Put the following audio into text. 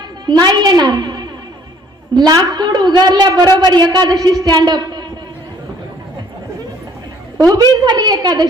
नाही येणार. लाकूड उगारल्याबरोबर एकादशी स्टँडअप, उभी झाली एकादशी.